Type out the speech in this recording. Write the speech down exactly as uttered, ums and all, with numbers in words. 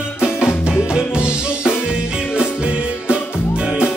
Tuve mucho poder y respeto.